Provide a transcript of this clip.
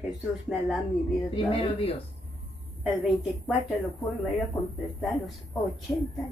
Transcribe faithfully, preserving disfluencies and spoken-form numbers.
Jesús me da mi vida. Primero Dios. El veinticuatro de junio voy a completar los ochenta.